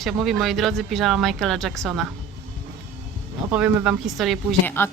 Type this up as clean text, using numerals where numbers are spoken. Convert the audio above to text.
Się mówi, moi drodzy, piżama Michaela Jacksona. Opowiemy Wam historię później. A